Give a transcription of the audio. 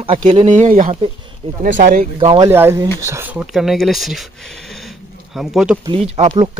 अकेले नहीं है यहाँ पे, इतने सारे गांव वाले आए हुए हैं सपोर्ट करने के लिए सिर्फ हमको। तो प्लीज़ आप लोग।